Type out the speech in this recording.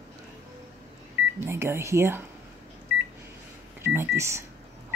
And they go here. Gonna make this.